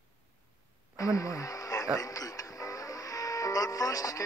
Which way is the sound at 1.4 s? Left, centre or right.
Left.